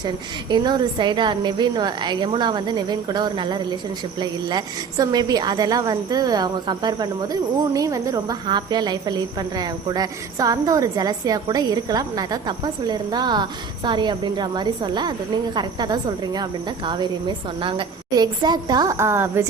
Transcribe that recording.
இன்னொரு சைடாக நிவின், யமுனா வந்து நிவின் கூட ஒரு நல்ல ரிலேஷன்ஷிப்பில் இல்லை. ஸோ மேபி அதெல்லாம் வந்து அவங்க கம்பேர் பண்ணும்போது, நீ வந்து ரொம்ப ஹாப்பியாக லைஃப்பை லீட் பண்ணுற என் கூட, ஸோ அந்த ஒரு ஜலசியாக கூட இருக்கலாம். நான் ஏதாவது தப்பாக சொல்லியிருந்தா சாரி அப்படின்ற மாதிரி சொல்ல, அது நீங்கள் கரெக்டாக தான் சொல்கிறீங்க அப்படின்னு தான் காவேரியுமே சொன்னாங்க. எக்ஸாக்டாக விஜய்.